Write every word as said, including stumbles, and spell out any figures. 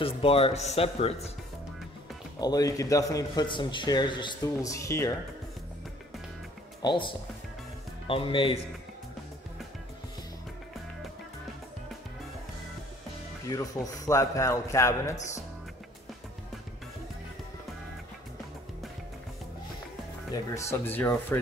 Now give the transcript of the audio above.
Bar separate, although you could definitely put some chairs or stools here also. Amazing. Beautiful flat panel cabinets. You have your Sub-Zero fridge.